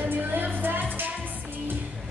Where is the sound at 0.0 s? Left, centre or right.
Right.